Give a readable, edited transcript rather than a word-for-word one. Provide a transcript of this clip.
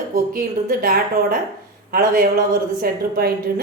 கொக்கியிலிருந்து டாட்டோட அளவு எவ்வளோ வருது சென்டர் பாயிண்ட்டுன்னு.